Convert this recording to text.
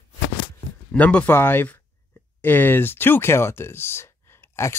Number 5 is two characters.